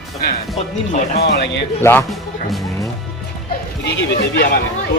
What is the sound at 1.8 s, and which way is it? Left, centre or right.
Speech, centre.